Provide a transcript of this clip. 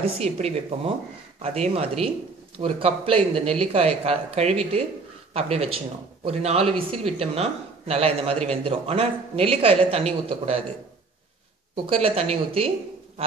அரிசி எப்படி வைப்போமோ அதே மாதிரி ஒரு கப்பில் இந்த நெல்லிக்காயை கழுவிட்டு அப்படியே வச்சிடணும். ஒரு 4 விசில் விட்டோம்னா நல்லா இந்த மாதிரி வெந்துடும். ஆனால் நெல்லிக்காயில் தண்ணி ஊற்றக்கூடாது. குக்கரில் தண்ணி ஊற்றி.